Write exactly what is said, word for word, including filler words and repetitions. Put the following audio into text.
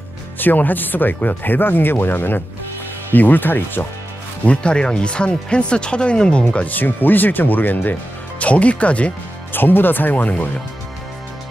수영을 하실 수가 있고요. 대박인 게 뭐냐면은 이 울타리 있죠. 울타리랑 이 산 펜스 쳐져 있는 부분까지 지금 보이실지 모르겠는데 저기까지 전부 다 사용하는 거예요.